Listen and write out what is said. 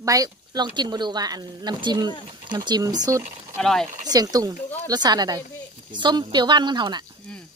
ใบลองกินมาดูว่าอันน้ำจิ้มสูตร อร่อย เสียงตุงรสชาติอะไรส้มเปรี้ยวหวานเหมือนเฮาน่ะ